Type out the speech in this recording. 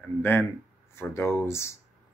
And then for those